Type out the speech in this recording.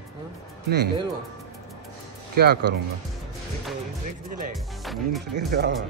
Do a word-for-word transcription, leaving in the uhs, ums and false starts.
नहीं ले लो। क्या करूँगा? इंफिनिक्स भी चलाएगा। इंफिनिक्स।